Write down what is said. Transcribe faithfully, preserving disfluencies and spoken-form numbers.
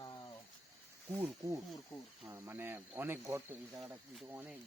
কুর কুর। কুর কুর। হ্যাঁ, মানে অনেক গর্ত এই জায়গাটা কিন্তু অনেক।